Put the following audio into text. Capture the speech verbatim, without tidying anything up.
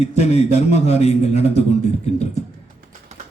இத்தனை தர்ம காரியங்கள் நடந்து கொண்டிருக்கின்றது.